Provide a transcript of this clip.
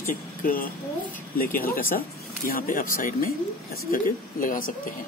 एक लेके हल्का सा यहाँ पे आप साइड में ऐसे करके लगा सकते हैं।